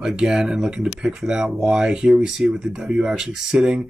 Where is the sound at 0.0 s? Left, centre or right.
Centre.